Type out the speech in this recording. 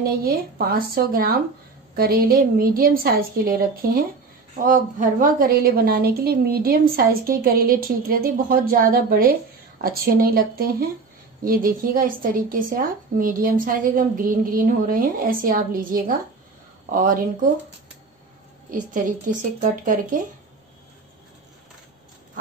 मैंने ये 500 ग्राम करेले मीडियम साइज़ के ले रखे हैं और भरवा करेले बनाने के लिए मीडियम साइज़ के करेले ठीक रहते, बहुत ज़्यादा बड़े अच्छे नहीं लगते हैं। ये देखिएगा इस तरीके से आप मीडियम साइज एकदम ग्रीन ग्रीन हो रहे हैं, ऐसे आप लीजिएगा और इनको इस तरीके से कट करके।